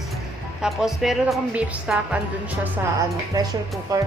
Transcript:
Tapos, meron akong beef stock. Andun siya sa pressure cooker.